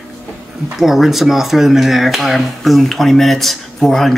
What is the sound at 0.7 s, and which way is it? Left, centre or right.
Speech, centre.